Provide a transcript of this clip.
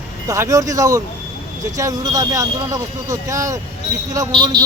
धाब्यावरती जाऊन ज्याच्या विरोधात आम्ही आंदोलनाला बसलो होतो त्या व्यक्तीला बोलवून घेऊन.